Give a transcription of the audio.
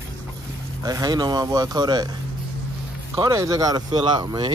Hey, hating on my boy Kodak. Kodak just got to fill out, man.